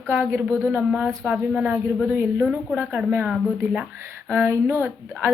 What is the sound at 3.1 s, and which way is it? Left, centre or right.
A woman's voice, right.